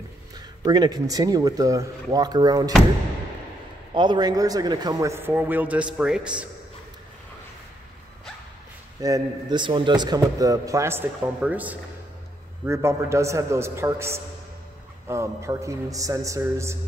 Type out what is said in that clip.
We're going to continue with the walk around here. All the Wranglers are going to come with four-wheel disc brakes. And this one does come with the plastic bumpers. Rear bumper does have those parking sensors.